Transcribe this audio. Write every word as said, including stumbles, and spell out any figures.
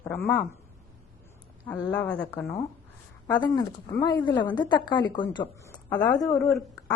அப்புறமா நல்லா வதக்கணும். வதங்கினதுக்கப்புறமா இதில் வந்து தக்காளி கொஞ்சம், அதாவது ஒரு ஒரு.